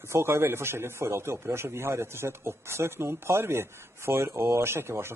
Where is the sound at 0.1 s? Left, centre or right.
Right.